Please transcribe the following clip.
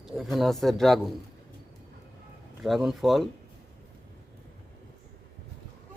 এখানে আছে dragon, dragon ফল।